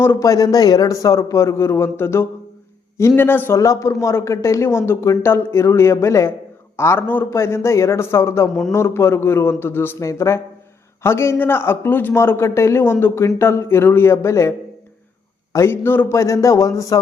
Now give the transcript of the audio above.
ರೂಪಾಯಿದಿಂದ 2000 ರೂಪಾಯಿವರೆಗೂ ಇರುವಂಥದ್ದು. ಇಂದಿನ ಸೊಲ್ಲಾಪುರ ಮಾರುಕಟ್ಟೆಯಲ್ಲಿ ಒಂದು ಕ್ವಿಂಟಲ್ ಈರುಳ್ಳಿಯ ಬೆಲೆ 600 ರೂಪಾಯಿದಿಂದ 2300 ರೂಪಾಯಿವರೆಗೂ ಇರುವಂಥದ್ದು ಸ್ನೇಹಿತರೆ. ಹಾಗೆ ಇಂದಿನ ಅಕ್ಲೂಜ್ ಮಾರುಕಟ್ಟೆಯಲ್ಲಿ ಒಂದು ಕ್ವಿಂಟಲ್ ಈರುಳ್ಳಿಯ ಬೆಲೆ 500 ರೂಪಾಯಿದಿಂದ ಒಂದು